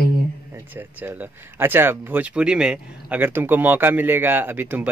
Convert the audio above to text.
है। अच्छा चलो, अच्छा भोजपुरी में अगर तुमको मौका मिलेगा, अभी तुम।